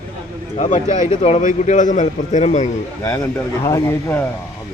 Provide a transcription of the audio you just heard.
ആ മറ്റേ അതിന്റെ തുണ കുട്ടികളൊക്കെ മലപ്പുറത്തേനം വാങ്ങി. ഞാൻ കണ്ടിറങ്ങി. ആ കേട്ടാ.